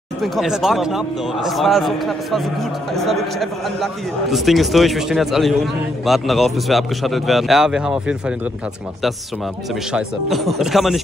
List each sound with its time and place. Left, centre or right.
0.2 s a man's voice: centre
9.9 s a man's voice: centre